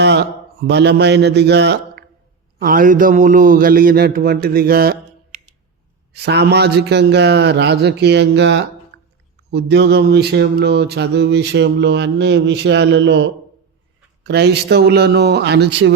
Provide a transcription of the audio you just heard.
బలమైనదిగా, ఆయుధములు కలిగినటువంటిదిగా, సామాజికంగా, రాజకీయంగా, ఉద్యోగం విషయంలో, చదువు విషయంలో, అన్ని విషయాలలో క్రైస్తవులను అణిచి.